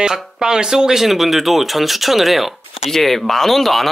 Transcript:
각방을 쓰고 계시는 분들도 저는 추천을 해요. 이게 10,000원도 안.